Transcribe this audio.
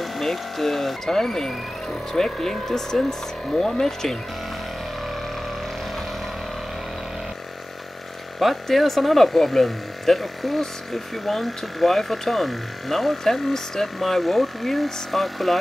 Make the timing to track link distance more matching. But there's another problem that occurs if you want to drive a turn. Now it happens that my road wheels are colliding.